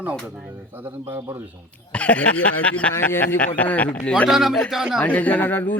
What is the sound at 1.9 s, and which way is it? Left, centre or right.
Speech, centre.